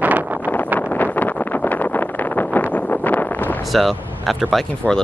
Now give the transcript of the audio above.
So after biking for a little